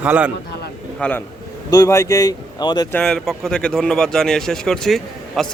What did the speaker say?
Haaland. Haaland. দুই ভাইকেই আমাদের চ্যানেলের পক্ষ থেকে ধন্যবাদ জানিয়ে শেষ করছি।